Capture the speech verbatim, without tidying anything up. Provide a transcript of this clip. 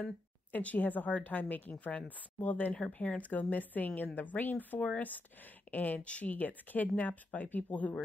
And she has a hard time making friends. Well, then her parents go missing in the rainforest, and she gets kidnapped by people who were